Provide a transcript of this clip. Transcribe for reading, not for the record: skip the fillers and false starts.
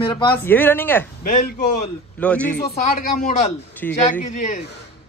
मेरे पास। ये भी रनिंग है? बिल्कुल। लो जी। 1960 का मॉडल। ठीक है। चेक कीजिए।